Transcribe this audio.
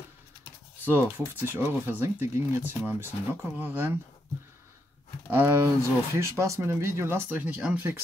So, 50 Euro versenkt. Die gingen jetzt hier mal ein bisschen lockerer rein. Also, viel Spaß mit dem Video. Lasst euch nicht anfixen.